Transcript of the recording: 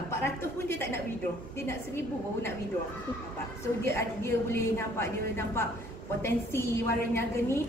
400 pun dia tak nak withdraw. Dia nak 1000 baru nak withdraw. Nampak? So dia boleh nampak, dia nampak potensi Waraniaga ni.